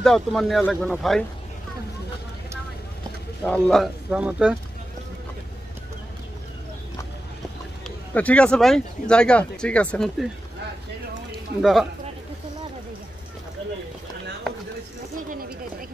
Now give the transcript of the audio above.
দাও, তোমার নেওয়া লাগবে না ভাই। আল্লাহ রহমতে। তো ঠিক আছে ভাই, জায়গা ঠিক আছে। আমরা।